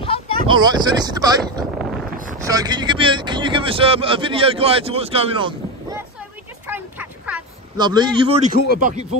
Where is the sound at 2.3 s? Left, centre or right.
Centre.